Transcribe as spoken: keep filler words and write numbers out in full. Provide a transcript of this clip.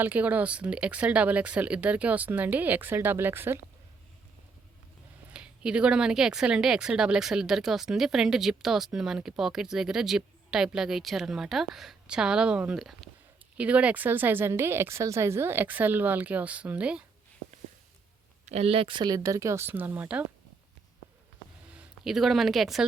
వాళ్ళకి కూడా వస్తుంది. XL, double XL ఇద్దరికీ వస్తుందండి. XL, double XL. ఇది కూడా మనకి ఎక్సెల్ అండి. XL, double XL ఇద్దరికి వస్తుంది. ఫ్రంట్ జిప్తో వస్తుంది మనకి. పాకెట్స్ దగ్గర జిప్ టైప్ లాగా ఇచ్చారనమాట. చాలా బాగుంది. ఇది కూడా ఎక్సెల్ సైజ్ అండి. XL size, XL వాళ్ళకి వస్తుంది. ఎల్, ఎక్సెల్ ఇద్దరికి వస్తుంది అనమాట. ఇది కూడా మనకి ఎక్సెల్.